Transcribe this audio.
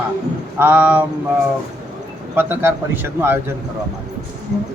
આ પત્રકાર પરિષદનું આયોજન કરવામાં આવ્યું હતું.